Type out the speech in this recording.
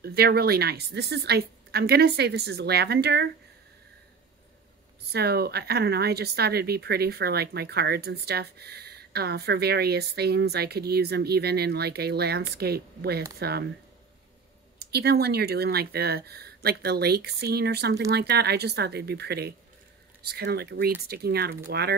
They're really nice. This is, I'm going to say this is lavender. So, I don't know. I just thought it'd be pretty for like my cards and stuff. For various things. I could use them even in like a landscape with, even when you're doing like the lake scene or something like that. I just thought they'd be pretty. Just kind of like a reed sticking out of water.